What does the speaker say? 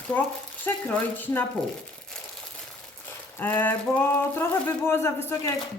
To przekroić na pół. Bo trochę by było za wysokie, jak